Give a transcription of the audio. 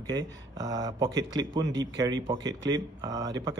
Okay, pocket clip pun deep carry pocket clip. Dia pakai.